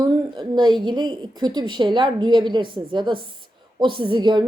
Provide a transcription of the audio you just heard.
Onunla ilgili kötü bir şeyler duyabilirsiniz ya da o sizi görmüş.